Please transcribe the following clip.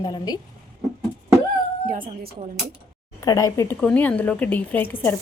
ఉండాలండి. Gas on చేసుకోవాలండి. కడాయి పెట్టుకొని అందులోకి డీప్ ఫ్రైకి.